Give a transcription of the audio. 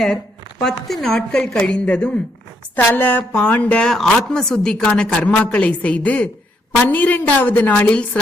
10 நாட்கள் கழிந்ததும் ஸ்தல பாண்ட ஆத்ம சுத்திக்கான கர்மாக்களை செய்து 12வது நாளில்.